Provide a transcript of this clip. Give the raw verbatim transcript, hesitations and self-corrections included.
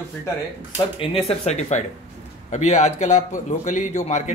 Filter है सब N S F certified है। अभी आजकल आप लोकली जो मार्केट।